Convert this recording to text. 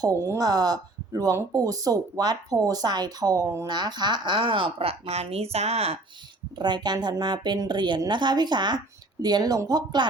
ผง หลวงปู่สุขวัดโพไซทองนะคะประมาณนี้จ้า รายการถัดมาเป็นเหรียญนะคะพี่ขาเหรียญหลวงพ่อกลั่น